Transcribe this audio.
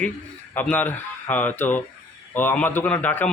আপনার তো আমার দোকানে ঢাকা।